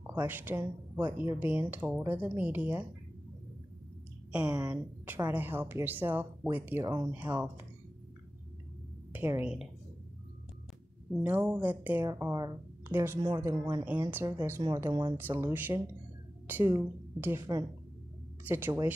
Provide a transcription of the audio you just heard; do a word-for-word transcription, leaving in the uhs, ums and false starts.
Question what you're being told of the media and try to help yourself with your own health, period. Know that there are there's more than one answer, there's more than one solution to different situations.